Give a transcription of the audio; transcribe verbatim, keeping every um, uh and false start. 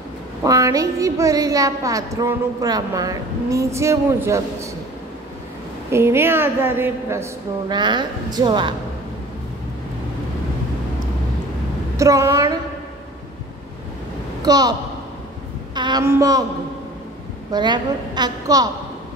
પાણીથી ભરેલા પાત્રોનું પ્રમાણ નીચે મુજબ છે. એને આધારે પ્રશ્નોના જવાબ. ત્રણ કપ, આ મગ, બરાબર, આ કપ.